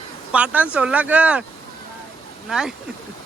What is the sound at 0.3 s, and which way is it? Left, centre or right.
Speech, centre.